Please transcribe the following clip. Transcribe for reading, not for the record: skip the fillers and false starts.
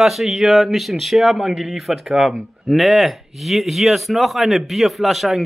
Hier nicht in Scherben angeliefert kam. Ne, hier ist noch eine Bierflasche.